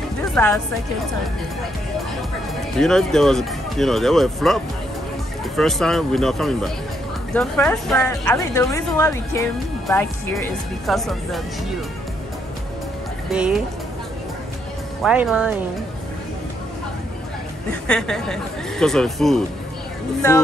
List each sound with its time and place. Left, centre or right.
0.3 s speech: centre
2.8 s speech: centre
5.6 s a woman's voice: centre
13.3 s speech: centre
15.0 s speech: centre
17.8 s a woman's voice: centre